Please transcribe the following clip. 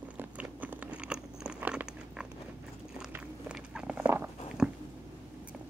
(no speech)